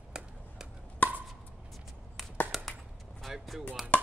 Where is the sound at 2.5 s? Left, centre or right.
Centre.